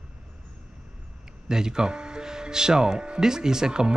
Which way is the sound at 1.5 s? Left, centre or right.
Right.